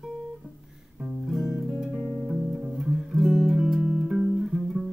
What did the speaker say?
(no speech)